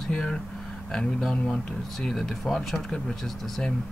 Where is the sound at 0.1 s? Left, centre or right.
Centre.